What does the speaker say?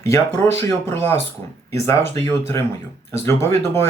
Я прошу його про ласку і завжди її отримую. З любові до Бога.